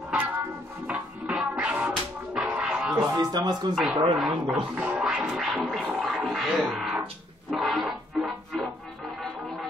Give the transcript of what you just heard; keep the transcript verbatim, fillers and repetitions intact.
El bajista más concentrado del mundo. Eh.